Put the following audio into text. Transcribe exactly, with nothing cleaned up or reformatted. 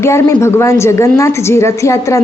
અગિયારમી ભગવાન જગન્નાથજી રથયાત્રા.